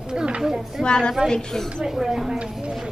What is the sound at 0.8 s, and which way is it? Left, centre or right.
Speech, centre.